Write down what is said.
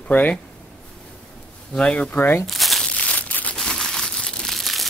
Prey? Is that your prey?